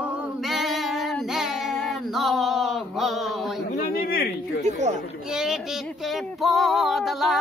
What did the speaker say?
Мене ногою. Вона не вірить. Іди ти подла.